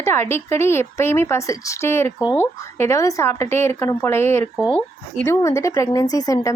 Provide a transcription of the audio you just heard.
அடிக்கடி எப்பயுமே பசிச்சுட்டே இருக்கும், ஏதாவது சாப்பிட்டுட்டே இருக்கணும் போலயே இருக்கும். இதுவும் வந்துட்டு ப்ரெக்னென்சி சிம்டம்ஸ்.